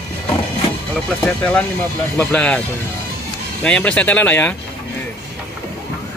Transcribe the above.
Kalau plus tetelan 15. 15. Nah, yang plus tetelan, Pak ya.